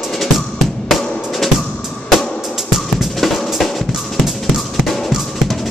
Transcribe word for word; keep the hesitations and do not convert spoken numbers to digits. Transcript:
(no speech)